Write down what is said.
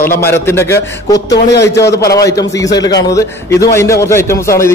അതുപോലെ മരത്തിന്റെ ഒക്കെ കൊത്തുപണി കഴിച്ച പല ഐറ്റംസ് ഈ സൈഡിൽ കാണുന്നത്. ഇതും അതിന്റെ കുറച്ച് ഐറ്റംസ് ആണ്.